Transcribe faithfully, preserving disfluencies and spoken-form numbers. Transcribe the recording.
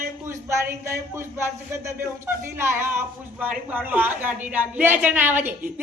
પુષ્પાની કઈ પુષ્પા છે કે તમે હું છોટી લાયા આ પુષ્પાની મારો આ ગાડી નાખી. બે જણા આવવા દે.